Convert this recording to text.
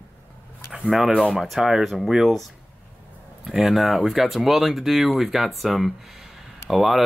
I've mounted all my tires and wheels, and we've got some welding to do. We've got a lot